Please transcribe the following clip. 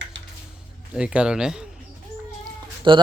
এই কারণে। তো।